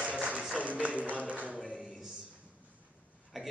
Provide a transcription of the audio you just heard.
Us in so many wonderful ways. I